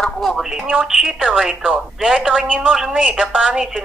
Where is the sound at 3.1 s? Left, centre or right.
Centre.